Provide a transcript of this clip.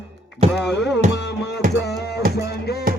Balu मामाचा Sanguem.